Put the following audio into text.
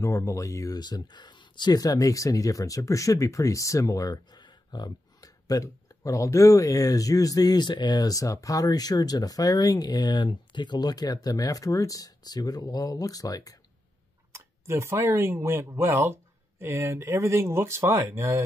Normally use and see if that makes any difference. It should be pretty similar. But what I'll do is use these as pottery sherds in a firing and take a look at them afterwards, see what it all looks like. The firing went well and everything looks fine.